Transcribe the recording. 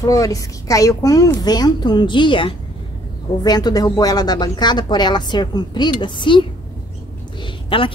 Flores que caiu com um vento um dia. O vento derrubou ela da bancada por ela ser comprida, assim. Ela